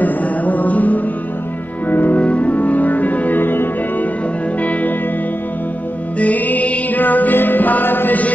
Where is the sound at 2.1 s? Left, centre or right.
Left.